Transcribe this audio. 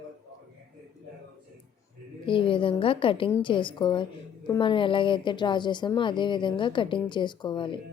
ఈ విధంగా కటింగ్ చేసుకోవాలి. ఇప్పుడు మనం ఎలాగైతే డ్రా చేసామో అదే విధంగా కటింగ్ చేసుకోవాలి.